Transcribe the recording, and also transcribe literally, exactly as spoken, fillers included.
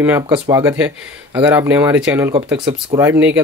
में आपका स्वागत है। अगर आपने हमारे चैनल को अब तक सब्सक्राइब नहीं किया।